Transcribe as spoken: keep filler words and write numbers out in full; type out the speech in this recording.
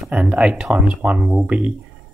and eight times one will be